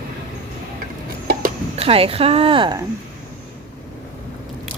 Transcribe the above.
ขายค่ะ